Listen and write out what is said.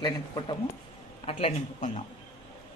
ఎట్లా నింపుకుంటామో అట్లా నింపుకుందాం.